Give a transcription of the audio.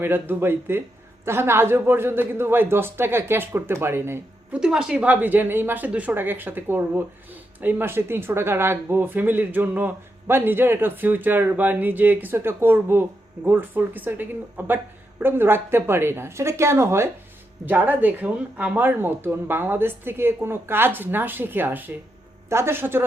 এরা দুবাইতে, তা আমি আজও পর্যন্ত কিন্তু ভাই 10 টাকা ক্যাশ করতে পারি নাই। প্রতি মাসেই ভাবি যে এই মাসে 200 টাকা একসাথে করব, এই মাসে 300 টাকা রাখবো ফ্যামিলির জন্য বা নিজের একটা ফিউচার বা নিজে কিছু একটা করব, গোল্ড ফোল্ড কিছু একটা কিন্তু, বাট ওটা কিন্তু রাখতে পারি না। সেটা কেন হয়? যারা দেখুন আমার মতন বাংলাদেশ থেকে কোনো কাজ না শিখে আসে, তাদের সচরাচর।